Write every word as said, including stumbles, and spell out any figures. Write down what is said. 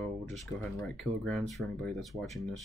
We'll just go ahead and write kilograms for anybody that's watching this.